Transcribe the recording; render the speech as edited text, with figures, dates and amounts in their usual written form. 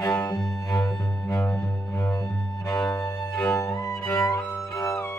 (no speech)